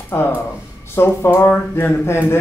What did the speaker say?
So far during the pandemic,